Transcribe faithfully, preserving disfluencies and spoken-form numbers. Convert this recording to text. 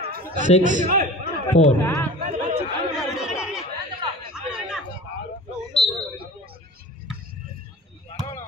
Six four.